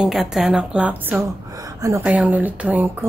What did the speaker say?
At 10 o'clock. So, ano kayang lulutuin ko?